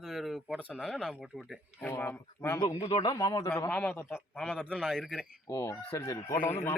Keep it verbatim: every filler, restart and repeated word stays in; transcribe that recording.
போட சொன்னாங்க, நான் போட்டு விட்டேன். ஓ, மாமா உங்க உங்க தோட்டம், மாமா தோட்டம்? மாமா தோட்டம். மாமா தோட்டத்தில் நான் இருக்கிறேன். ஓ, சரி சரி. தோட்டம் வந்து.